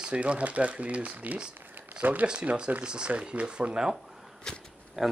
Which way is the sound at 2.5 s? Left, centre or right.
Right.